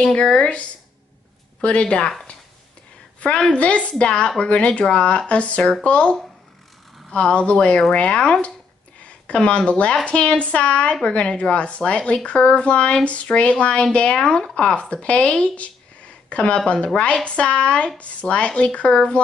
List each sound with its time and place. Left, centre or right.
0.0 s speech: centre
3.2 s speech: left
5.6 s speech: centre
5.9 s speech: left